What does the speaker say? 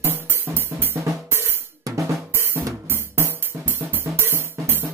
(no speech)